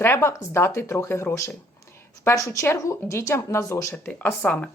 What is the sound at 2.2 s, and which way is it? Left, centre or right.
Speech, left.